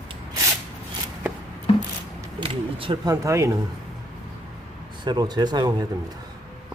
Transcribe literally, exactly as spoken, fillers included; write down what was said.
이 철판 다이는 새로 재사용해야 됩니다.